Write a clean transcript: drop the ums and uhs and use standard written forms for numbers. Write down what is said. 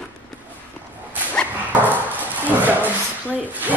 These dogs play.